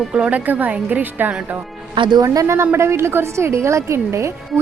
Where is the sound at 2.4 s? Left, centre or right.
Right.